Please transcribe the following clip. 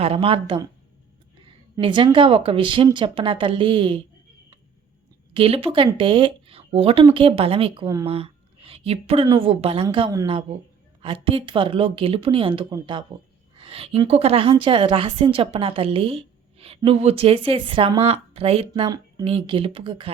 పరమార్థం. నిజంగా ఒక విషయం చెప్పనా తల్లి, గెలుపు కంటే ఓటమికే బలం ఎక్కువమ్మా. ఇప్పుడు నువ్వు బలంగా ఉన్నావు, అతి త్వరలో గెలుపుని అందుకుంటావు. ఇంకొక రహస్యం చెప్పనా తల్లి, నువ్వు చేసే శ్రమ, ప్రయత్నం నీ గెలుపుకు.